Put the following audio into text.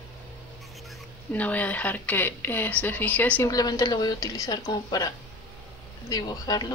No voy a dejar que se fije, simplemente lo voy a utilizar como para dibujarlo.